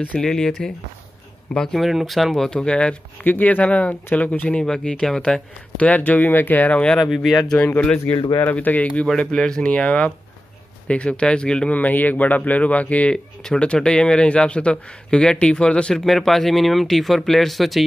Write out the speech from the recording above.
ले लिए थे, बाकी मेरे नुकसान बहुत हो गया यार, क्योंकि ये था ना, चलो कुछ नहीं, बाकी क्या बताएं। तो यार जो भी मैं कह रहा हूँ यार, अभी भी यार ज्वाइन कर लो इस गिल्ड को यार, अभी तक एक भी बड़े प्लेयर से नहीं आए हो। आप देख सकते हो इस गिल्ड में मैं ही एक बड़ा प्लेयर हूँ, बाकी छोटे छोटे ये मेरे हिसाब से तो, क्योंकि यार T4 तो सिर्फ मेरे पास ही minimum T4 players तो चाहिए।